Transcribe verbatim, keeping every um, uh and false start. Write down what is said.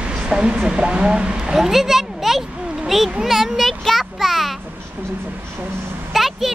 Stanice Praha. Když se když na mě kape. čtyřicet šest. Tati.